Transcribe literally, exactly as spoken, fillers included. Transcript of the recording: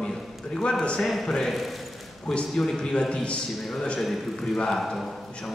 Riguarda sempre questioni privatissime. Cosa c'è di più privato? Diciamo,